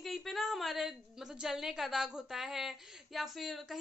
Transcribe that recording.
कहीं पे ना हमारे मतलब जलने का दाग होता है या फिर कहीं।